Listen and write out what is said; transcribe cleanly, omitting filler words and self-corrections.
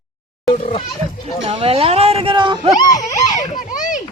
நம்ம எல்லாரும் இருக்கிறோம்.